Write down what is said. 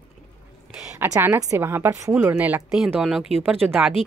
अचानक से वहाँ पर फूल उड़ने लगते हैं दोनों के ऊपर। जो दादी।